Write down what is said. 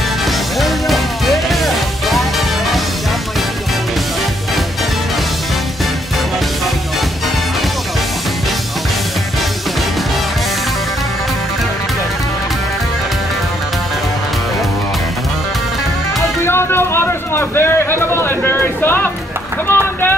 There we go. Yeah. That might be the only As we all know, otters are very huggable and very soft. Come on down.